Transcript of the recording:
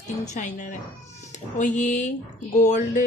Skin shiner है और ये गोल्ड।